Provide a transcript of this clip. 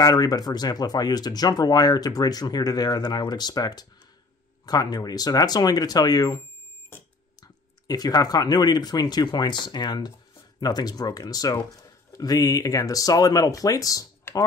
Battery, but for example, if I used a jumper wire to bridge from here to there, then I would expect continuity. So that's only going to tell you if you have continuity between 2 points and nothing's broken. So again, the solid metal plates